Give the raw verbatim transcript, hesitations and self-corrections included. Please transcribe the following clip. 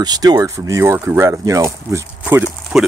Stewart from New York, who you know, was put put it.